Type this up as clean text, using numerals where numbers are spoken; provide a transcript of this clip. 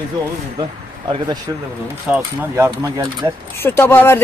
Teyzeoğlu burada. Arkadaşları da burada. Sağ olsunlar yardıma geldiler. Şu tabağı ver.